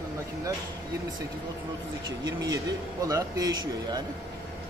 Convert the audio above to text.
Yanındakiler 28, 30, 32, 27 olarak değişiyor yani.